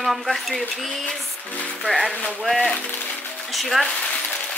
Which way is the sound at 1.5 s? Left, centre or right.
Left.